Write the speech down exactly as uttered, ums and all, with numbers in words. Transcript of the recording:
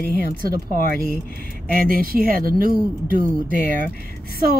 Him to the party, and then she had a new dude there. So.